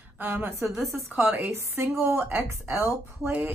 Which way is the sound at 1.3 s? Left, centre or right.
Right.